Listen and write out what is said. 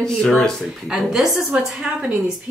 Seriously, people. And this is what's happening. These